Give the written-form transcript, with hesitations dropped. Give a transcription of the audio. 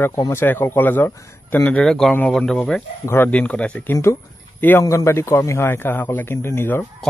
কৰ্মচাৰীসকল কলেজৰ তেনেদৰে গৰমৰ বন্ধৰ বাবে ঘৰত দিন কটাইছে। কিন্তু এই অংগনবাদী কৰ্মী সহায়িকাসকলে কিন্তু নিজৰ।